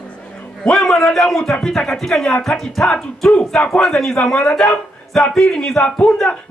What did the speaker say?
Wewe mwanadamu utapita katika nyakati tatu tu. Za kwanza ni za mwanadamu, za pili ni za punda.